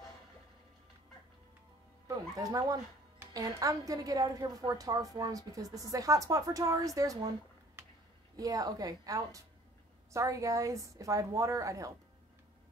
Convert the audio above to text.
Boom, there's my one. And I'm gonna get out of here before tar forms because this is a hot spot for tars. There's one. Yeah, okay, out. Sorry guys, if I had water, I'd help.